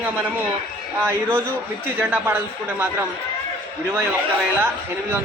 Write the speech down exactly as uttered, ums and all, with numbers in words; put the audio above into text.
మనము ఆ, ఈరోజు మిర్చి జెండా పాట చూసుకుంటే మాత్రం ఇరవై ఒక్క వేల ఎనిమిది వందల.